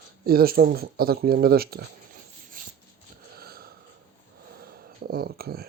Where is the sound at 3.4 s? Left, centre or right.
Right.